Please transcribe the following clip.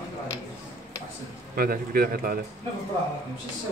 مثلا شوف كذا حيطلع لك.